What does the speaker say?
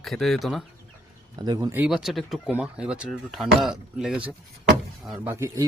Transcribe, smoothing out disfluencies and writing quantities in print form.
খেতে দিত না। আর দেখুন এই বাচ্চাটা একটু কমা, এই বাচ্চাটা একটু ঠান্ডা লেগেছে। আর বাকি এই